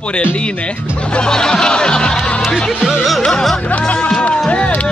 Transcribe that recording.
Por el INE.